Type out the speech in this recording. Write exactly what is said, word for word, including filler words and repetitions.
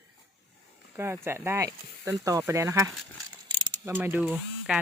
ก็จะได้ต้นตอไปแล้วนะคะ เรามาดูการ